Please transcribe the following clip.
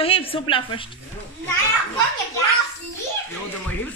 Hiv søpla først. Nei, jeg kan ikke. Jo, du må hive.